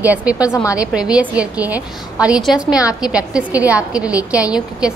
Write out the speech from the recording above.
Guess papers हमारे previous year के हैं और ये जस्ट मैं आपकी प्रैक्टिस के लिए आपके लिए लेके आई हूँ, क्योंकि।